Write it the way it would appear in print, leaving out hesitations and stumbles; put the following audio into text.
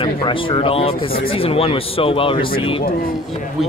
Pressure at all? Because season one was so well received. We